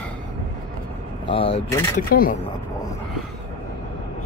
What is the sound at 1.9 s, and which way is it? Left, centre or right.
Speech, left.